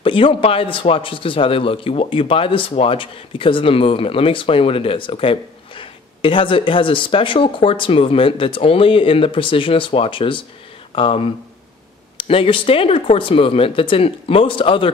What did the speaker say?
But you don't buy this watch just because of how they look. You buy this watch because of the movement. Let me explain what it is, okay? It has a special quartz movement that's only in the Precisionist watches. Now, your standard quartz movement that's in most other